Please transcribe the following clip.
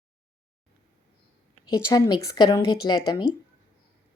हे छान मिक्स करून घेतलं आहे आता मी.